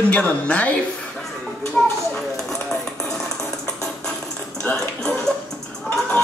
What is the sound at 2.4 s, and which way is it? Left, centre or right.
Music, centre.